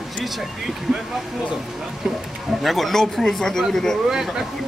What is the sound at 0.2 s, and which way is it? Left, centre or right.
Speech, centre.